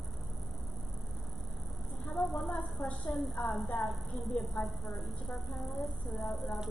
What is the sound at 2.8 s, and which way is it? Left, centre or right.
Speech, left.